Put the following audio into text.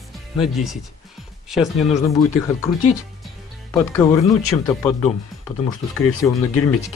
на 10. Сейчас мне нужно будет их открутить, подковырнуть чем-то под дом, потому что, скорее всего, он на герметике.